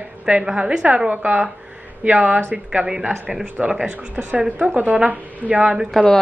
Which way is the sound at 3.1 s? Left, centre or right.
Right.